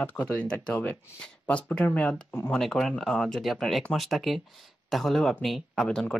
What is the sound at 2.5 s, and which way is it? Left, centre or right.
Speech, centre.